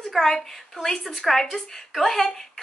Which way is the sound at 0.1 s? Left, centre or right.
Centre.